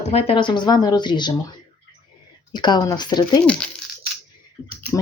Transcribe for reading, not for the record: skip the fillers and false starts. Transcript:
Давайте разом з вами розріжемо, яка вона всередині.